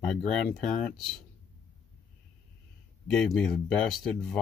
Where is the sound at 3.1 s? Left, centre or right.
Centre.